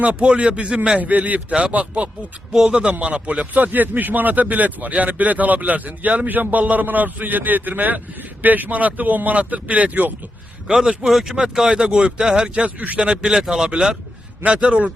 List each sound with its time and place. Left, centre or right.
0.0 s a man's voice: right
0.9 s a man's voice: right
2.5 s a man's voice: centre
3.5 s speech: right
11.1 s speech: centre
11.7 s a man's voice: right